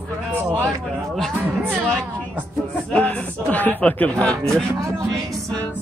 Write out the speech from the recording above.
Oh my god. It's like he's possessed. I fucking love you.